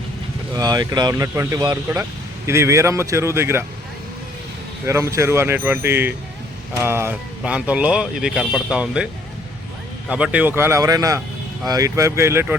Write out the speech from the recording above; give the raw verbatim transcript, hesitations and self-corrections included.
ఆ, ఇక్కడ ఉన్నటువంటి వారు కూడా ఇది వీరమ్మ చెరువు దగ్గర, వీరమ్మ చెరువు అనేటువంటి ఆ, ప్రాంతంలో ఇది కనపడతా ఉంది. కాబట్టి ఒకవేళ ఎవరైనా ఆ, ఇటువైపుగా వెళ్ళేటువంటి.